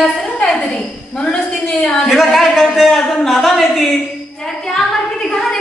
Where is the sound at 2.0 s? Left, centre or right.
Centre.